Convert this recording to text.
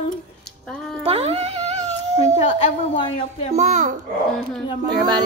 Bye. Bye. And tell everyone your family. Mom. Everybody.